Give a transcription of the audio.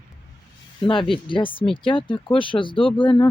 Навіть для сміття також оздоблено.